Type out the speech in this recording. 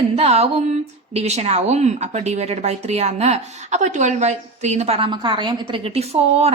എന്താവും? ഡിവിഷൻ ആവും. അപ്പോൾ ഡിവൈഡഡ് ബൈ 3 ആണ്. അപ്പോൾ 12 ബൈ 3 എന്ന് പറഞ്ഞാൽ നമുക്ക് അറിയാം എത്ര കിട്ടി? 4.